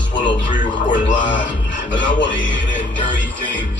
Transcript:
103 reporting live, and I want to hear that Dirty Dave.